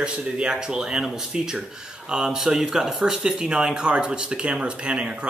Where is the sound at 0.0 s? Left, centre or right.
Centre.